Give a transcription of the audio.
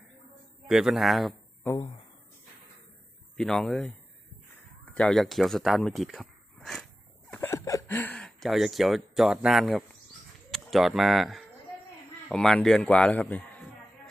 เกิดปัญหาครับ โอ้ พี่น้องเอ้ย เจ้ายักษ์เขียวสตาร์ทไม่ติดครับ เจ้ายักษ์เขียวจอดนานครับ จอดมาประมาณเดือนกว่าแล้วครับนี่